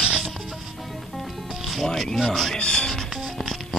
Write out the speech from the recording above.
Quite nice.